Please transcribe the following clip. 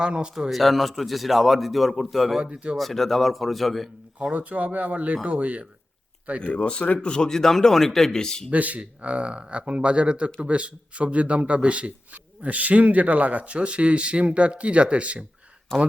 নষ্ট হয়ে সারা নষ্ট হচ্ছে, সেটা আবার দ্বিতীয়বার করতে হবে, আবার দ্বিতীয়বার। সেটাতে আবার খরচ হবে। খরচও হবে, আবার লেটও হয়ে যাবে, তাই তো? এবছর একটু সবজির দামটা অনেকটাই বেশি। বেশি। এখন বাজারে তো একটু বেশ সবজির দামটা বেশি। শিম যেটা লাগাচ্ছ, সেই শিমটা কি জাতের শিম? আমাদের?